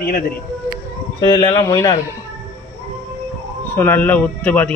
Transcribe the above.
பார்த்தீங்கன்னா தெரியும். ஸோ இதிலெல்லாம் மொயினா இருக்கும். ஸோ நல்லா ஒத்து பார்த்தீங்கன்னா.